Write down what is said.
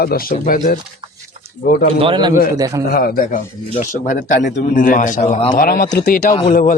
দর্শক ভাইদের গরুটা ধরেন আমি একটু দেখান। হ্যাঁ দেখাও তুমি দর্শক ভাইদের টানে তুমি নিজেই দেখাও। ধরা মাত্র তো এটাও বলে।